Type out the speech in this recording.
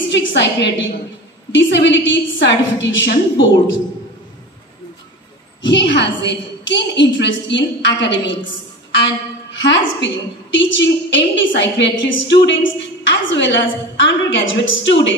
District Psychiatric Disability Certification Board. He has a keen interest in academics and has been teaching MD psychiatry students as well as undergraduate students.